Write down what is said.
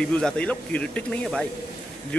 Reviews आता है। ये लोग क्रिटिक नहीं है भाई।